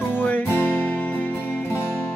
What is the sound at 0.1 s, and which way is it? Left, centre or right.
Music, left.